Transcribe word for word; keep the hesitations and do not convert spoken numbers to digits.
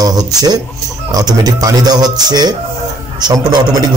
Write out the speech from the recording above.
হচ্ছে, অটোমেটিক পানি দেওয়া হচ্ছে, সম্পূর্ণ অটোমেটিক।